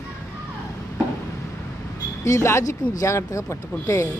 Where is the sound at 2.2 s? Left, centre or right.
Left.